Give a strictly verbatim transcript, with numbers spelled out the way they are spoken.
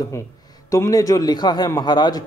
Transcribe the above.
हूँ। तुमने जो लिखा है महाराज।